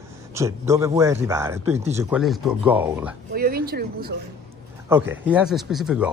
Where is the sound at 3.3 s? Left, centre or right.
Right.